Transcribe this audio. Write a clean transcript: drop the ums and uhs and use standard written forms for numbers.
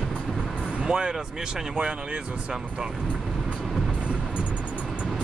Moje razmišljanje, moja analiza u svemu tome.